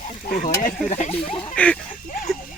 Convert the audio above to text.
होय.